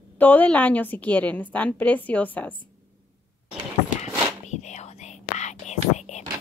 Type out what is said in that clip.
Todo el año si quieren. Están preciosas. Aquí les hago un video de ASMR.